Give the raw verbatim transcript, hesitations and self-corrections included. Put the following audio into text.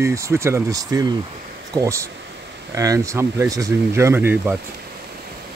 Switzerland is still, of course, and some places in Germany, but.